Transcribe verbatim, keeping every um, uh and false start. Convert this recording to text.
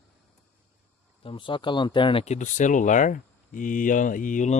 Estamos só com a lanterna aqui do celular e, a, e o